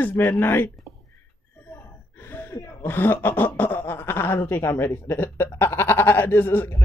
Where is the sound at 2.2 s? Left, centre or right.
Left.